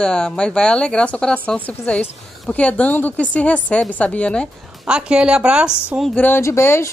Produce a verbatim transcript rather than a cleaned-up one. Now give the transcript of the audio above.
Mas vai alegrar seu coração se fizer isso, porque é dando que se recebe, sabia, né? Aquele abraço, um grande beijo.